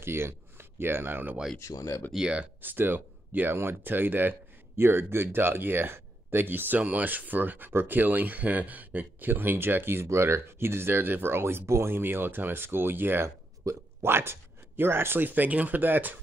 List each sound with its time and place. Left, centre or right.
0.0 s speech: right
1.7 s speech: left
2.1 s speech: centre
2.6 s speech: right
10.0 s speech: right
13.7 s speech: right
14.0 s speech: right